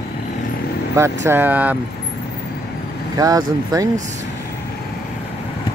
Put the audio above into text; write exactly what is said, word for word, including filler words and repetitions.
But um, cars and things.